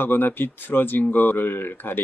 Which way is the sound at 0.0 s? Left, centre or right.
Left.